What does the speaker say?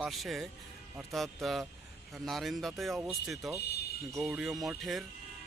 পাশে অর্থাৎ নারিন্দাতে অবস্থিত গৌড়ীয় মঠের।